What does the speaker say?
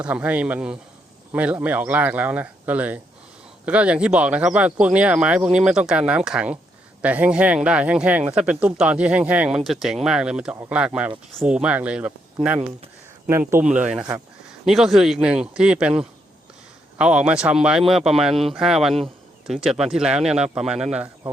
ทำให้มัน ไม่ออกรากแล้วนะก็เลย แล้วก็อย่างที่บอกนะครับว่าพวกนี้ไม้พวกนี้ไม่ต้องการน้ำขัง แต่แห้งๆได้แห้งๆนะถ้าเป็นตุ้มตอนที่แห้งๆมันจะเจ๋งมากเลยมันจะออกรากมาแบบฟูมากเลยแบบแน่น แน่นตุ้มเลยนะครับ นี่ก็คืออีกหนึ่งที่เป็น เอาออกมาชำไว้เมื่อประมาณ 5 วันถึง 7 วันที่แล้วเนี่ยนะประมาณนั้นนะเพราะ